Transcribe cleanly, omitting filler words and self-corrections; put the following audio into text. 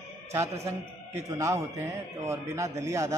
छात्र संघ के चुनाव होते हैं तो और बिना दलीय आधार।